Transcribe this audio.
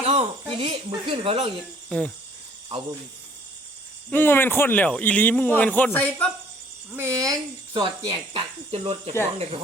เอ้าอีนี้มือขึ้นเขาลองอีก เออ เอาบ่ มึงบ่แม่นคนแล้วอีหลีมึงบ่แม่นคน ใส่ปั๊บแมงสอดแจกกักจนรถจะฟ้องได้ไป